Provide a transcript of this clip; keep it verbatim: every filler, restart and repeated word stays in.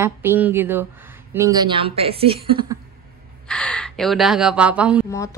Pink gitu. Ini nggak nyampe sih. Ya udah nggak apa-apa. Mau.